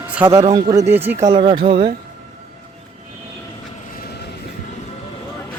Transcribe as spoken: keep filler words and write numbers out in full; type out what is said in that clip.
সাদা রং করে দিয়েছি, কালার আর্ট হবে।